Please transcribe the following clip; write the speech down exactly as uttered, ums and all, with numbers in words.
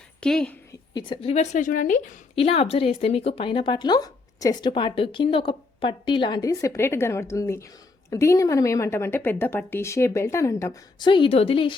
Okay, it's రివర్స్లో చూడండి. ఇలా అబ్జర్వ్ చేస్తే మీకు పైన పార్ట్లో చెస్ట్ పార్ట్, కింద ఒక పట్టీ లాంటిది సెపరేట్గా కనబడుతుంది. దీన్ని మనం ఏమంటామంటే పెద్ద పట్టి, షేప్ బెల్ట్ అని అంటాం. సో ఇది వదిలేసి.